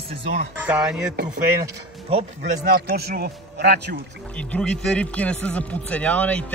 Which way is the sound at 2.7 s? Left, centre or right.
Right.